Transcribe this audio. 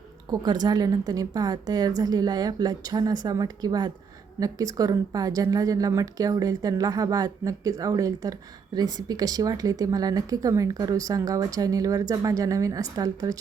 Cooker झाल्यानंतर पहा, तयार झालेला आहे आपला छान असा मटकी भात. नक्कीच करून पहा. ज्यांना ज्यांना मटकी आवडेल त्यांना हा भात नक्कीच आवडेल. तर रेसिपी कशी वाटली ते मला नक्की कमेंट करून सांगा व चॅनेलवर जर माझ्या नवीन असताल तर.